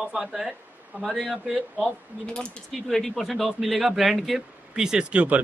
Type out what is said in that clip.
Of आता है। हमारे यहाँ पे off minimum 60 to 80% off मिलेगा ब्रांड के पीसेस के ऊपर।